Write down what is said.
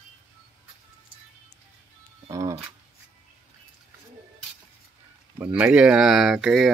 Mình mấy cái.